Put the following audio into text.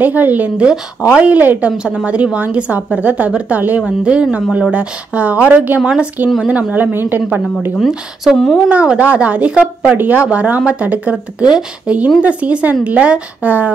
கடைகள்லேருந்து oil items அந்த மாதிரி வாங்கி சாப்பிட்றத தவிர்த்தாலே வந்து நம்மளோட ஆரோக்கியமான ஸ்கின் வந்து நம்மளால் மெயின்டைன் பண்ண முடியும். ஸோ மூணாவதாக அதை அதிகப்படியாக வராமல் தடுக்கிறதுக்கு இந்த சீசனில்.